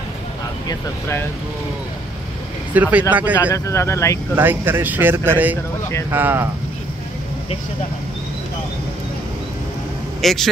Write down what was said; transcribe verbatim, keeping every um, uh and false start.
आपके सब्सक्राइबर को सिर्फ इतना ज़्यादा से ज़्यादा लाइक करो, लाइक करें, शेयर करें। हाँ, एक।